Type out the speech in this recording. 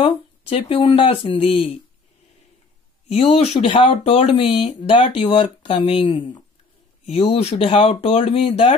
చెప్పి ఉండాల్సింది. You should have told me that you are coming. You should have told me that.